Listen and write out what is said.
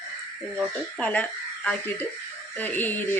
ഇങ്ങോട്ട് തല ആക്കിയിട്ട് ഈ.